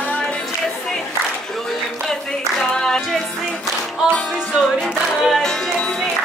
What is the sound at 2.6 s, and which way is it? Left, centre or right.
Singing, centre.